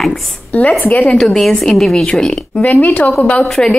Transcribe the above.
Let's get into these individually. When we talk about